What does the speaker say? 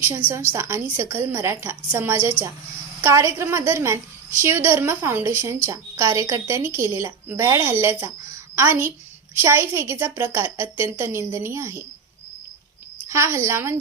शिक्षण संस्था आणि सकल मराठा समाजाच्या कार्यक्रमादरम्यान शिवधर्म फाउंडेशनच्या कार्यकर्त्यांनी केलेला भ्याड हल्ल्याचा आणि शाईफेकीचा प्रकार अत्यंत निंदनीय आहे. हा हल्ला म्हणजे.